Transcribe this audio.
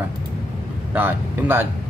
Rồi chúng ta.